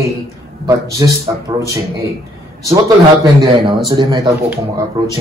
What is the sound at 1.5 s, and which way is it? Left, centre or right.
Speech, centre.